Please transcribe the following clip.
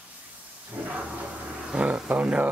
Oh no.